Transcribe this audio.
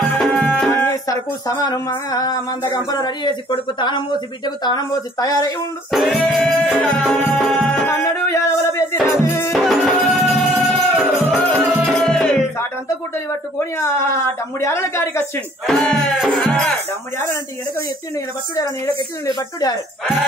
అన్ని సరుకు సమానం మంద గంపల రెడీ చేసి కొడుకు తానం పోసి బిడ్డకు తానం పోసి తయారై ఉండు అన్నాడు యాదవుల పెద్దిరాజు. సాటంతా గుడ్డలు పట్టుకొని ఆ డమ్ముడియాల కాడికి వచ్చిండు. డమ్ముడియాలంటే ఎడక ఎత్తిండు, ఈయన పట్టుడారు, ఎడకెత్తిండు పట్టుడారు.